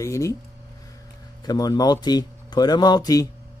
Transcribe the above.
Come on, multi. Put a multi.